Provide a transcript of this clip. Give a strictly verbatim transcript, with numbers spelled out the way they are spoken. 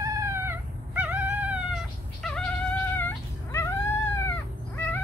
(no speech)